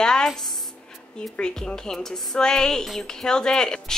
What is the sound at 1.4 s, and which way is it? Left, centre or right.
A woman's voice, centre.